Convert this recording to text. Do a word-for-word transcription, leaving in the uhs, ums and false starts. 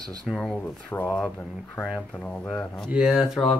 It's normal to throb and cramp and all that, huh? Yeah, throb.